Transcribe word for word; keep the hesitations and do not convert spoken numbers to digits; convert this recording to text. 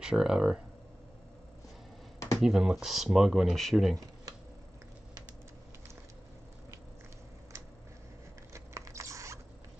Ever. He even looks smug when he's shooting.